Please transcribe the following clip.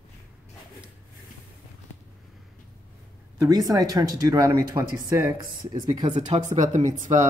The reason I turn to Deuteronomy 26 is because it talks about the mitzvah